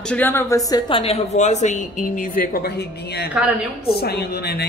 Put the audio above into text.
Juliana, você tá nervosa em me ver com a barriguinha? Cara, nem um pouco. Saindo o neném?